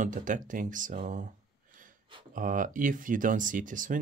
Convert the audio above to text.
Not detecting, so if you don't see this window.